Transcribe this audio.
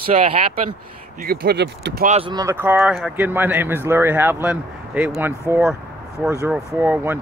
Happen. You can put a deposit on the car. Again, my name is Larry Havlin, 814-404-12.